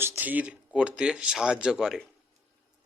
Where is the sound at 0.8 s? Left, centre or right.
Centre.